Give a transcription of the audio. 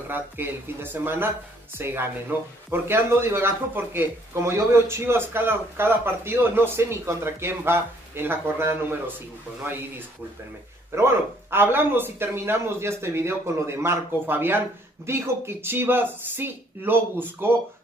Que el fin de semana se gane, ¿no? ¿Por qué ando divagando? Porque como yo veo Chivas cada partido, no sé ni contra quién va en la jornada número 5, ¿no? Ahí discúlpenme. Pero bueno, hablamos y terminamos ya este video con lo de Marco Fabián. Dijo que Chivas sí lo buscó.